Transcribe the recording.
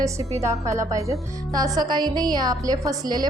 Recipe दाखवायला पाहिजेत. तर असं काही नाही आहे, आपले फसलेले.